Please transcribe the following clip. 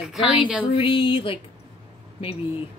Very fruity, like maybe.